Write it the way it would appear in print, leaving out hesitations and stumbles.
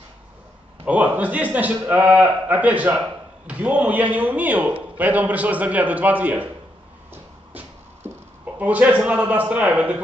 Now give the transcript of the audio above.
Вот, но здесь, значит, опять же, геому я не умею, поэтому пришлось заглядывать в ответ. Получается, надо достраивать до